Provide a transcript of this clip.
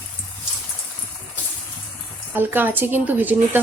হালকা আঁচে কিন্তু ভেজে নিতে।